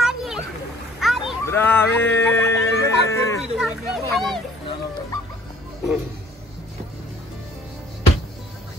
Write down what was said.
Bravi!